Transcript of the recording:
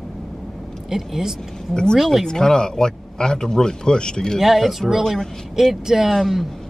It is really. It's kind of like I have to really push to get it. Yeah, it's really, it.